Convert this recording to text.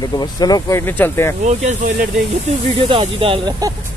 को बस। चलो कोई नहीं, चलते हैं। वो क्या स्पॉइलर देंगे, तू वीडियो तो आज ही डाल रहा है।